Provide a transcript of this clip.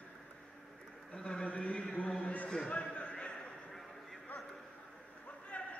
Татами 3, Голубинская.